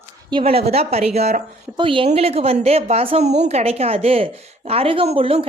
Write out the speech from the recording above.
இவ்வளவுதான் பரிகாரம். இப்போ எங்களுக்கு வந்து வசமும் கிடைக்காது, அருகம்புல்லும்.